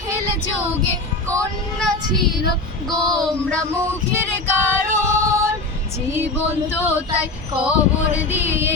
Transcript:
যোগে কন্যা ছিল গোমরা মুখের কারণ, জীবন তো তাই কবর দিয়ে।